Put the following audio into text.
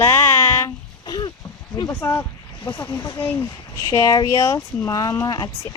May basak. Basak ng paking. Cheryl, si Mama, at si